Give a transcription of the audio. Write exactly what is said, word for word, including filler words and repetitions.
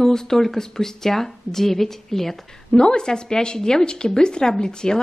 Только спустя девять лет. Новость о спящей девочке быстро облетела.